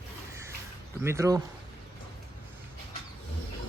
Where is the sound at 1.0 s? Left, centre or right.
Centre.